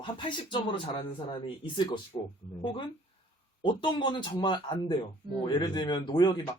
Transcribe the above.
한 80점으로 잘하는 사람이 있을 것이고 혹은 어떤 거는 정말 안 돼요. 뭐 예를 들면 노역이 막